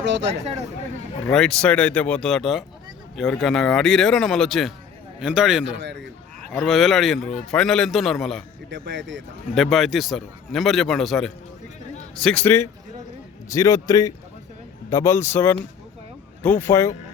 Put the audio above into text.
Right side అయితే పోతుందట. ఎవరికైనా అడిగిరు ఎవరైనా మళ్ళీ వచ్చి? ఎంత అడిగినరు? 60,000 అడిగినరు. ఫైనల్ ఎంత ఉన్నారు మళ్ళీ? 70 అయితే ఇస్తారు. నెంబర్ చెప్పండి ఒకసారి. 63037725.